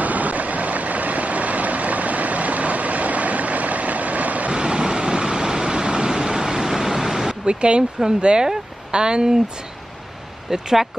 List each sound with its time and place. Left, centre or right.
0.0 s vehicle: right
4.5 s vehicle: right
7.4 s speech: right
10.5 s speech: centre